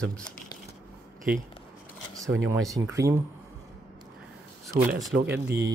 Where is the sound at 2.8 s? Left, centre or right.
Centre.